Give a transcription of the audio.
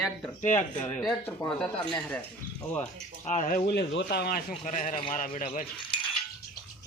Tractor. Tractor. પાંચ હતા નહેરે. હવે આ હવે ઓલે જોતા માં શું કરે હેરા મારા બેટા ભાઈ.